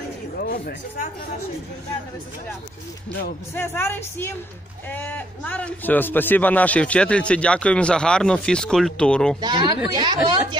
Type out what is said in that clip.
Добре. Завтра наша відповідальна ви за зарядку. Добре. Все, зараз всім на ранкову. Все, спасибо нашій вчительці, дякуємо за гарну фізкультуру. Дякую.